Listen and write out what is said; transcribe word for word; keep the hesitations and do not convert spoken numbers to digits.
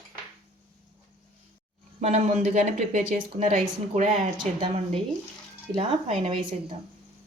మనం ముందుగానే ప్రిపేర్ చేసుకున్న రైస్ని కూడా యాడ్ చేద్దామండి. ఇలా పైన వేసేద్దాం.